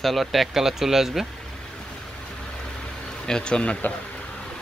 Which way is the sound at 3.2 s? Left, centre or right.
Centre.